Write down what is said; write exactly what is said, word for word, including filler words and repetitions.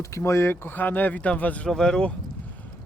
Moje kochane, witam Was z roweru.